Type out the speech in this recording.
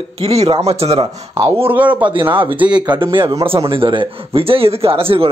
கிளி ராமச்சந்திரன் அவர்கள் பார்த்தீங்கன்னா விஜயை கடுமையாக விமர்சனம் பண்ணியிருந்தாரு. விஜய் எதுக்கு அரசியல்?